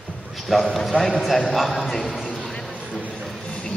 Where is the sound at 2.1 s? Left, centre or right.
Centre.